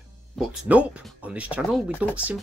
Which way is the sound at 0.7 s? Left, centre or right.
Right.